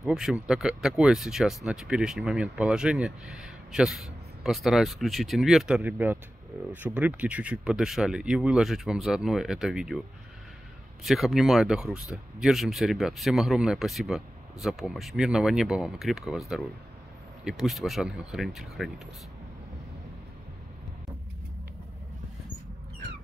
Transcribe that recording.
В общем, такое сейчас на теперешний момент положение. Сейчас постараюсь включить инвертор, ребят, чтобы рыбки чуть-чуть подышали, и выложить вам заодно это видео. Всех обнимаю до хруста. Держимся, ребят. Всем огромное спасибо за помощь. Мирного неба вам и крепкого здоровья. И пусть ваш ангел-хранитель хранит вас.